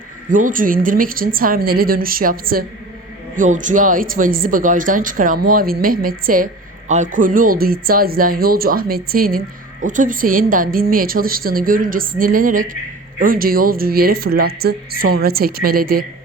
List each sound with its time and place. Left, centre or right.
0.3 s speech: right